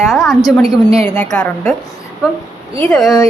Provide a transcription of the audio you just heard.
5 മണിക്ക് മുന്നേ എഴുന്നേൽക്കാറുണ്ട്. അപ്പം ഈ